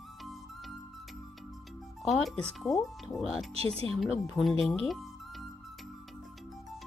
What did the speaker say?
और इसको थोड़ा अच्छे से हम लोग भून लेंगे।